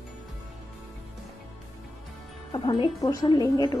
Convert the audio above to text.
अब हम एक पोर्शन लेंगे।